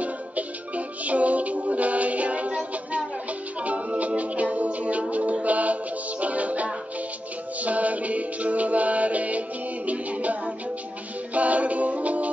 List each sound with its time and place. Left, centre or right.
0.0 s music: right